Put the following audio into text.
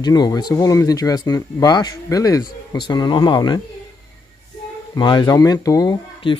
De novo, se o volumezinho tivesse baixo, beleza, funciona normal, né? Mas aumentou, que